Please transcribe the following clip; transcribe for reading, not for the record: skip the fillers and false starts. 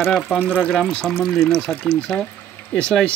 15 ग्रामसम्म लिन सकिन्छ। यसलाई।